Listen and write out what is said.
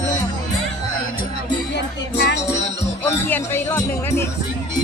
เทียนติดทาง อมเทียนไปรอบหนึ่งแล้วนี่